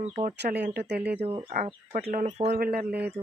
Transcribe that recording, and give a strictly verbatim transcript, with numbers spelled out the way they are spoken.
పోర్చాలి ఏంటో తెలీదు. అప్పట్లో ఫోర్ వీలర్ లేదు.